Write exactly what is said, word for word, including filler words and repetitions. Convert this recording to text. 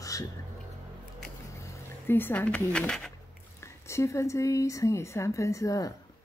十。第三题，七分之一乘以三分之二。